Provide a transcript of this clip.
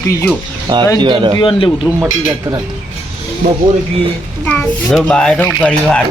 પીજો. ત્રણ ટાઈમ સાચી વાત. પીવાનું એટલે ઉધરું મટી જાય તરત. બપોરે પીએ. જો બહાર કર્યું.